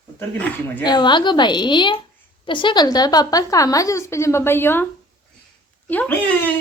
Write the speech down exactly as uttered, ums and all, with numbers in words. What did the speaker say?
उत्तर गेली की मजा. येवा ग बाई, तशें घालता पापा कामाचेर वचपाचें बाबा. यो यो.